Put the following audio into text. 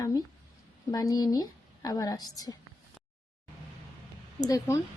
আমি বানিয়ে নিয়ে আবার আসছি। দেখুন।